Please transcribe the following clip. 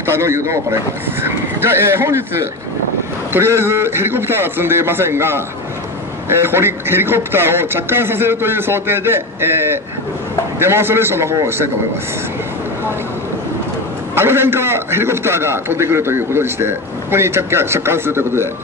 ターの誘導を行います。じゃあ、本日とりあえずヘリコプターは積んでいませんが、ヘリコプターを着艦させるという想定で、デモンストレーションの方をしたいと思います。あの辺からヘリコプターが飛んでくるということにして、ここに着艦するということで。